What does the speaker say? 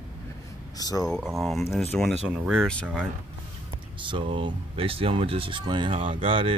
So, and it's the one that's on the rear side. So basically, I'm gonna just explain how I got it.